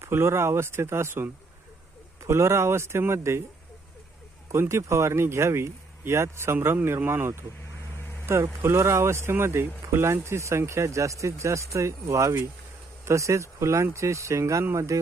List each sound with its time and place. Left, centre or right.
0.0 s speech: right
4.7 s speech: right